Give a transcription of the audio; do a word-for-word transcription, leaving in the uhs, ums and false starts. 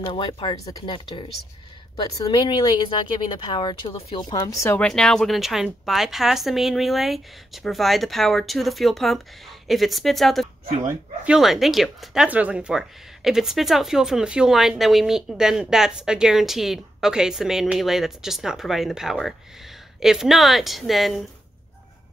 The white part is the connectors. But so the main relay is not giving the power to the fuel pump. So right now we're gonna try and bypass the main relay to provide the power to the fuel pump. If it spits out the fuel line. Fuel line, thank you. That's what I was looking for. If it spits out fuel from the fuel line, then we meet. Then that's a guaranteed, okay, it's the main relay that's just not providing the power. If not, then